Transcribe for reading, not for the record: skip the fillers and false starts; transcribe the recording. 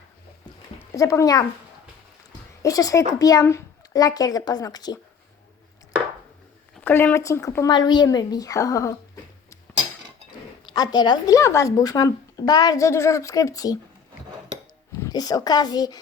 Zapomniałam. Jeszcze sobie kupiłam lakier do paznokci. W kolejnym odcinku pomalujemy mi. A teraz dla Was, bo już mam bardzo dużo subskrypcji. To jest z okazji.